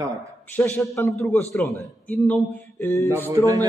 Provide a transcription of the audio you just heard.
Tak. Przeszedł pan w drugą stronę, inną stronę.